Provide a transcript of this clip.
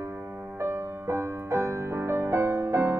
(no speech)